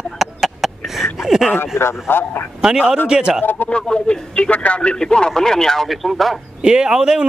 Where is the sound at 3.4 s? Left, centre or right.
Left.